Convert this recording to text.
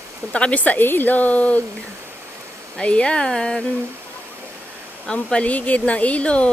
Punta kami sa ilog. Ayan. Ang paligid ng ilog.